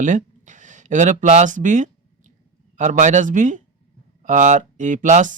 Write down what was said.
তাহলে এখানে plus B আর minus B আর এই প্লাস।